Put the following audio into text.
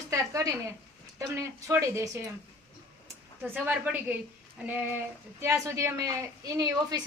પૂછતાછ કરીને તમને છોડી દેશે એમ. તો સવાર પડી ગઈ અને ત્યાં સુધી અમે એની ઓફિસ.